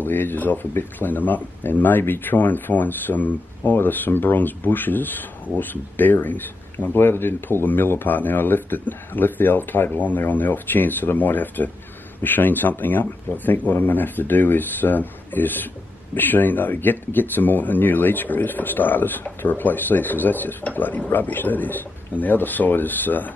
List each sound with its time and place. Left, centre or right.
0.0 s speech: left